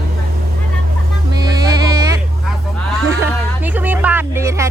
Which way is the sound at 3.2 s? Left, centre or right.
Centre.